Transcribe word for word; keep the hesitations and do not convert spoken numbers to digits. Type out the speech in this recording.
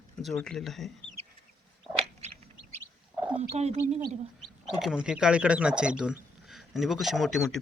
जोडलेलं आहे. काळे दोन निघाले बा. ओके, मग हे काळे कडकनाथचे आहेत दोन आणि बघ कशी मोठी मोठी.